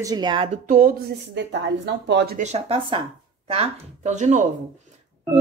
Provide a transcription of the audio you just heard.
Dedilhado, todos esses detalhes, não pode deixar passar, tá? Então, de novo.